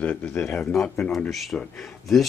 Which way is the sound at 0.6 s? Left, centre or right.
Centre.